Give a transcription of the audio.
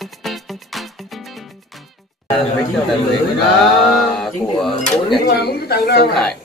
Bích là của cố nhạc sĩ Phương Khải.